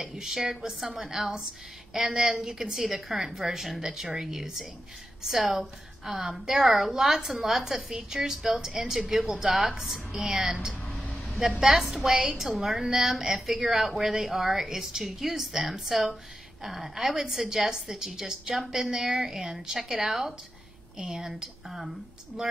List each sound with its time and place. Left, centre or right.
0.0 s speech: centre
0.8 s a woman's voice: right
11.1 s a sound: centre
11.6 s speech: centre